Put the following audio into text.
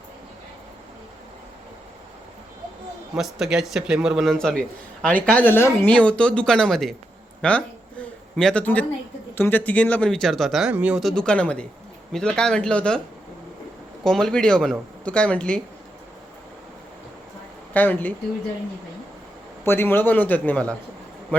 मस्त गॅसच्या फ्लेमवर बनवणं चालू आहे. आणि काय झालं, मी होतो दुकानामध्ये. हां, मी आता तुमच्या तिघींना पण विचारतो आता. मी होतो दुकानामध्ये, मी तुला काय म्हटलं होतं? कोमल व्हिडिओ बनव. तू काय म्हटली? काय म्हटली? परीमुळं बनवतात नाही मला.